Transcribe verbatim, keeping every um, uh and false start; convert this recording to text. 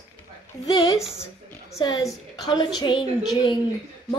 This says color changing.